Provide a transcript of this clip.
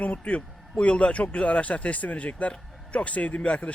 Umutluyum. Bu yılda çok güzel araçlar teslim edecekler. Çok sevdiğim bir arkadaşım.